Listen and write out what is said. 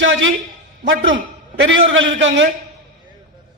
மற்றும் பெரியோர்கள் இருக்காங்க.